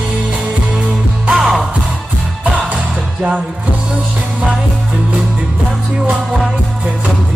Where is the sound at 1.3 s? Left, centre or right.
Right.